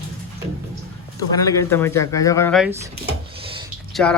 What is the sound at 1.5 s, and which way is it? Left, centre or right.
Speech, centre.